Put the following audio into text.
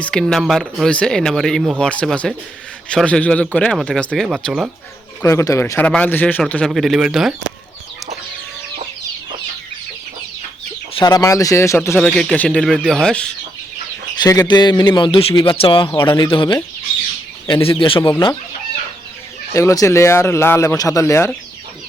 Screen number রয়েছে, এই নাম্বারে ইমো হোয়াটসঅ্যাপ আছে, সরাসরি যোগাযোগ করে আমাদের কাছ থেকে বাচ্চাগুলো ক্রয় করতে পারেন। সারা বাংলাদেশে শর্ত সাপেক্ষে ডেলিভারি দেওয়া হয়। সারা বাংলাদেশে শর্ত সাপেক্ষে cash on delivery দেওয়া হয়। সেক্ষেত্রে মিনিমাম 200 পিস বাচ্চা অর্ডার নিতে হবে, এর নিচে দেওয়া সম্ভব না। এগুলো হচ্ছে লেয়ার, লাল এবং সাদা লেয়ার।